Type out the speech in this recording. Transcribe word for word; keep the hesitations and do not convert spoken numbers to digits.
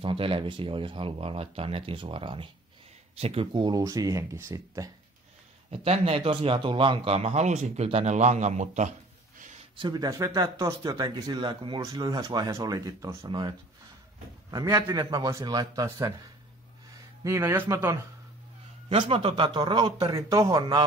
Tuon televisioon, jos haluaa laittaa netin suoraan, niin se kyllä kuuluu siihenkin sitten. Et tänne ei tosiaan tule lankaa. Mä haluaisin kyllä tänne langan, mutta se pitäisi vetää tosta jotenkin sillä, kun mulla silloin yhdessä vaiheessa olikin tossa noin. Et mä mietin, että mä voisin laittaa sen. Niin, no jos mä ton, jos mä tota ton routerin tohon.